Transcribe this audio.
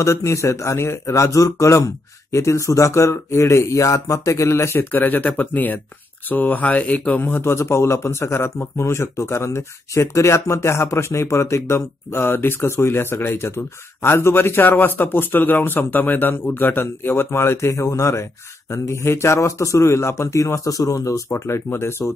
मदतनीस आहेत आणि राजूर कळंब येथील सुधाकर येडे या आत्महत्या केलेल्या शेतकऱ्याच्या त्या पत्नी आहेत. सो हा एक महत्वाचं पाऊल आपण सकारात्मक म्हणू शकतो, कारण शेतकरी आत्महत्या हा प्रश्नही परत एकदम डिस्कस होईल या सगळ्या ह्याच्यातून. आज दुपारी 4 वाजता पोस्टल ग्राउंड समता मैदान उद्घाटन यवतमाळ येथे हे होणार आहे आणि हे 4 वाजता सुरू होईल. आपण 3 वाजता सुरू होऊन जाऊ स्पॉटलाइटमध्ये. सो.